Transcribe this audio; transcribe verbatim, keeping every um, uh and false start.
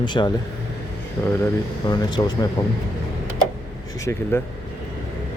Hali. Şöyle bir örnek çalışma yapalım. Şu şekilde.